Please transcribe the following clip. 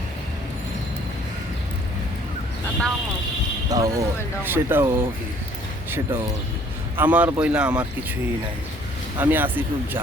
তাও সেটাও হবে, সেটাও হবে। আমার বইলা আমার কিছুই নাই, আমি আছি খুব।